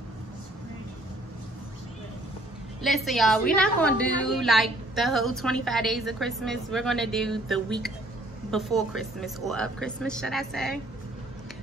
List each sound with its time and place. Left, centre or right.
2.8 s a woman's voice: centre